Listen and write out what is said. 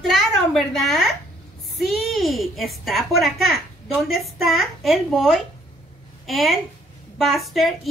Encontraron, ¿verdad? Sí, está por acá. ¿Dónde está el boy and Buster?